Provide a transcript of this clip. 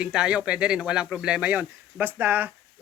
Tayo, pwede rin, walang problema yon. Basta